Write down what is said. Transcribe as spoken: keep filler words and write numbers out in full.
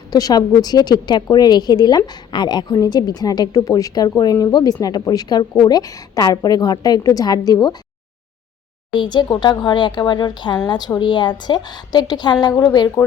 তো সব গুছিয়ে ঠিকঠাক করে রেখে দিলাম। আর এখন এই যে বিছানাটা একটু পরিষ্কার করে নেব, বিছানাটা পরিষ্কার করে তারপরে ঘরটা একটু ঝাড় দিব। এই যে গোটা ঘরে একেবারে ওর খেলনা ছড়িয়ে আছে, তো একটু খেলনাগুলো বের করে।